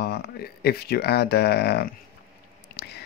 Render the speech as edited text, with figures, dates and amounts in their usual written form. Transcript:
If you are the